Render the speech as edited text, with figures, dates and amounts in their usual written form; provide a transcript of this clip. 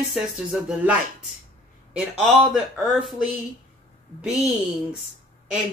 Ancestors of the light and all the earthly beings and